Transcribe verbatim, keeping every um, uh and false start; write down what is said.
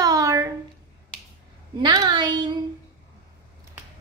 Nine.